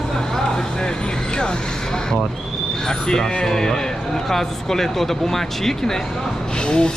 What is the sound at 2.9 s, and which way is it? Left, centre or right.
A man's voice, centre.